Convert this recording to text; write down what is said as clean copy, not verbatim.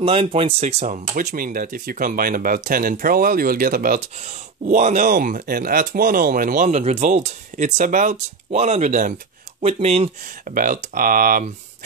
9.6 ohm, which means that if you combine about 10 in parallel, you will get about 1 ohm, and at 1 ohm and 100 volt, it's about 100 amp, which means about